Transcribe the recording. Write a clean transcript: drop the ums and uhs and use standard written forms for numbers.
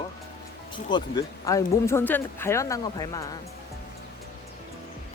추울 것 같은데? 아니, 몸 전체는 발만 난 거 발만.